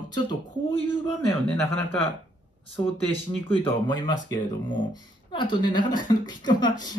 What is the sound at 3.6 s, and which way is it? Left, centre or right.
A woman's voice, centre.